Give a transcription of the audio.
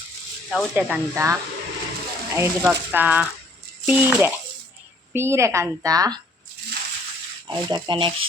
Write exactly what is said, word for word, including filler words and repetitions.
ಸೌತೆ ಕಂತ. ಐದು ಬೊಕ್ಕ ಪೀರೆ ಪೀರೆ ಕಂತ. ಐದಕ್ಕ ನೆಕ್ಸ್ಟ್.